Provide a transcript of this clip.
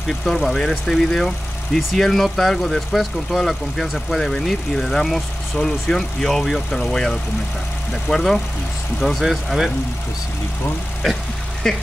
Suscriptor va a ver este video y si él nota algo después, con toda la confianza puede venir y le damos solución y obvio te lo voy a documentar, ¿de acuerdo? Entonces, a ver. Silicón.